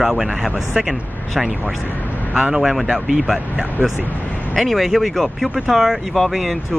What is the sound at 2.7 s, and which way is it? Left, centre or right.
Speech, centre.